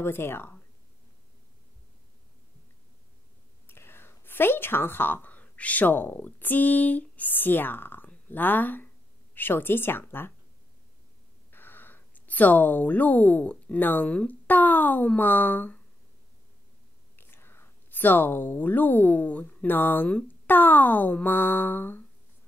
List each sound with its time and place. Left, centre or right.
0.0 s speech: left
3.6 s speech: left
11.5 s speech: left
17.2 s speech: left